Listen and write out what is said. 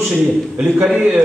Лікарі.